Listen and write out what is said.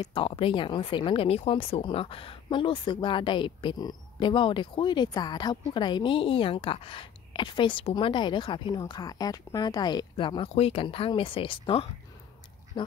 ตอบได้หยังจั่งซี้ มันก็มีความสุขเนาะ มันรู้สึกว่าได้เว้าได้คุยได้จา ถ้าผู้ใดมีอิหยังก็แอดเฟซบุ๊กมาได้เด้อค่ะพี่น้องค่ะ แอดมาได้ แล้วมาคุยกันทางเมสเสจเนาะ